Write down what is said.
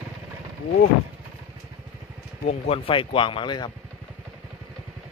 โอ้ วงควันไฟกว้างมากเลยครับ